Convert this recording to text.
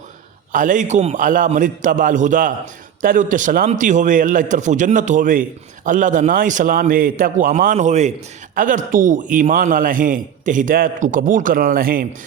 علیکم علی من اتبع الہدیٰ، تیݙے اتے سلامتی ہووے، اللہ دی طرفوں جنت ہووے، اللہ دا ناں ہی سلام ہے، تیکوں امان ہووے، اگر توں ایمان والا ہیں تے ہدایت کوں قبول کرݨ والا ہیں۔